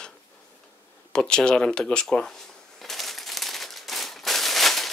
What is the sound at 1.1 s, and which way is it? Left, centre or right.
Speech, centre.